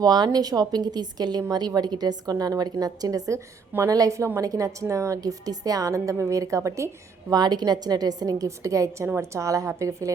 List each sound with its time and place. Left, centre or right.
0.0 s a woman's voice: right
7.3 s a woman's voice: right